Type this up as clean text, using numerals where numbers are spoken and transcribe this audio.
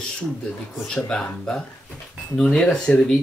Sud di Cochabamba non era servita.